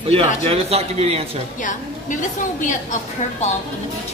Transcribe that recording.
But yeah, let's not give you the answer. Yeah, maybe this one will be a curveball in the future.